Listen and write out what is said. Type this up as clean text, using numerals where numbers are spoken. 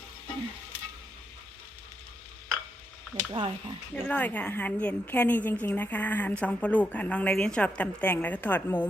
เรียบร้อยค่ะ เรียบร้อยค่ะ อาหารเย็นแค่นี้จริงๆนะคะ อาหารสองพ่อลูกค่ะ น้องไนลินชอบตำแตงแล้วก็ทอดหมู